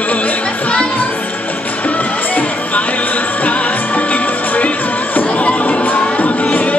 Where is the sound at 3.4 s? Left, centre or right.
Left.